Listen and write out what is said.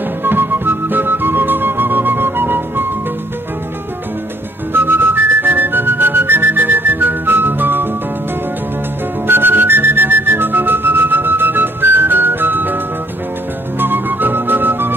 (no speech)